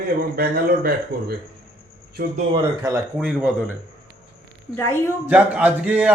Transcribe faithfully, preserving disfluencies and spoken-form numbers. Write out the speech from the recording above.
এবং ব্যাঙ্গালোর ব্যাট করবে। চোদ্দ ওভারের খেলা কুড়ির বদলে। যাই হোক। যাক, আজকে।